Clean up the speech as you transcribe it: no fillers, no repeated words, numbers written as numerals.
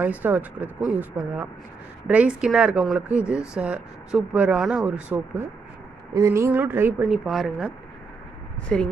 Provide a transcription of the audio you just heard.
மாய்ஸ்ட்டாக வச்சுக்கிறதுக்கும் use பண்ணலாம். Try ஸ்கின்னாக இருக்கவங்களுக்கு இது சூப்பரான ஒரு சோப்பு. இது நீங்களும் ட்ரை பண்ணி பாருங்கள். சரிங்க.